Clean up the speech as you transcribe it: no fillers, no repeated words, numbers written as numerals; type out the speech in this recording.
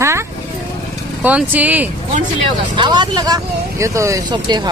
हाँ, कौन सी? कौन सी लेगा? आवाज लगा। ये तो सब देखा।